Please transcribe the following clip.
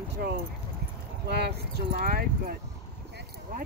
Until last July, but what?